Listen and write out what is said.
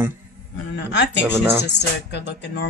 I don't know. I think she's just a good-looking normal.